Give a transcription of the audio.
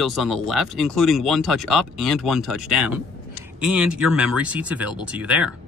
On the left, including one touch up and one touch down, and your memory seats available to you there.